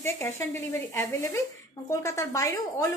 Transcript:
Cash on delivery available, কলকাতার বাইরেও all.